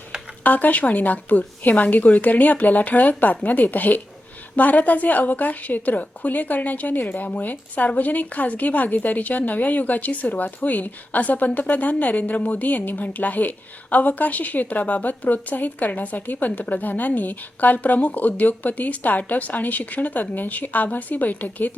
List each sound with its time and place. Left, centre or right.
0.4 s a woman's voice: left